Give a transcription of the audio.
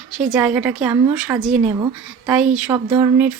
সেই জায়গাটাকে আমিও সাজিয়ে নেব। তাই সব ধরনের।